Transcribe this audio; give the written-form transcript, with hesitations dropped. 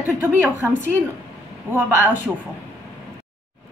350 وبقى اشوفه.